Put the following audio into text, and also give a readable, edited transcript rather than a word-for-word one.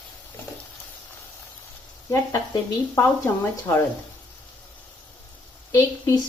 यात टाकते मी पाव चम्मच हळद, 1 टी.